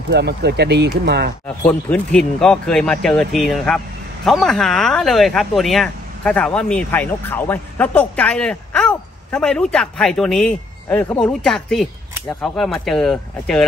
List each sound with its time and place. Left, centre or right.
0.1 s speech: right
1.6 s speech: centre